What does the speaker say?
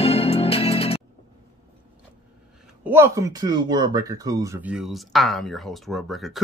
Welcome to World Breaker Cool's Reviews. I'm your host, World Breaker.